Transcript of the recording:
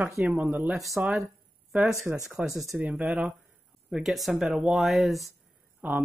Chucking them on the left side first because that's closest to the inverter. We'll get some better wires.